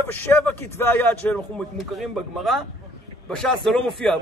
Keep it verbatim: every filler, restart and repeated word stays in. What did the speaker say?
שבע כתבי היד שאנחנו מוכרים בגמרא, בש"ס זה לא מופיע.